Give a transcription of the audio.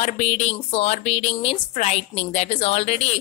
Forbidding. Forbidding means frightening. That is already